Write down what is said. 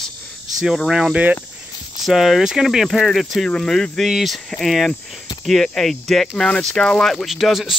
Sealed around it. So it's going to be imperative to remove these and get a deck mounted skylight, which doesn't